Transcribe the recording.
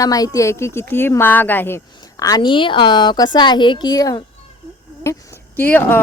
माहिती आहे की किती महाग आहे. आणि कसं आहे की की.